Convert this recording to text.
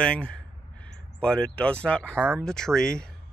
But it does not harm the tree.